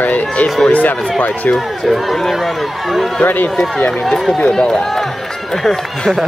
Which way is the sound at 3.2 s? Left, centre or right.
Left.